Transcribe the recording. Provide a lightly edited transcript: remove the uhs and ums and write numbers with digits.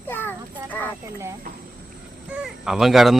അവൻ കടന്ന്.